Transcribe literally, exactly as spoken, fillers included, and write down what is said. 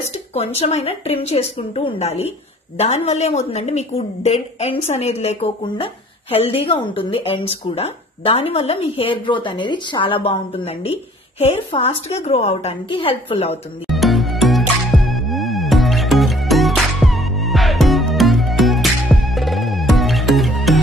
Just కొంచెమైనా trim చేసుకుంటూ ఉండాలి. దానివల్ల ఏమవుతుందంటే మీకు డెడ్ ఎండ్స్ అనేది లేకోకుండా హెల్దీగా ఉంటుంది ఎండ్స్ కూడా. దానివల్ల మీ హెయిర్ గ్రోత్ అనేది చాలా బాగుంటుందండి. హెయిర్ ఫాస్ట్ గా గ్రో అవడానికి హెల్ప్ఫుల్ అవుతుంది.